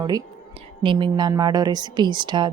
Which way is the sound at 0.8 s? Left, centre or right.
Centre.